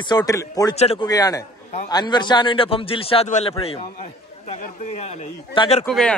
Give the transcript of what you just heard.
റിസോർട്ടിൽ പൊളിച്ചെടുക്കുകയാണ്. അൻവർ ഷാനുവിന്റെ ഒപ്പം ജിൽഷാദ് വല്ലപ്പുഴയും തകർക്കുകയാണ്.